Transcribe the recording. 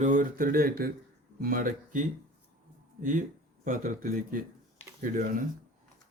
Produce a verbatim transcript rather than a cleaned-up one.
ഓരോരുത്തരുടെ ആയിട്ട് മടക്കി ഈ പാത്രത്തിലേക്ക് ഇടുകയാണ്.